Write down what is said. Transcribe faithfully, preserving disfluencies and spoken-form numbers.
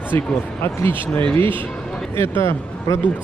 Циклов. Отличная вещь. Это продукция.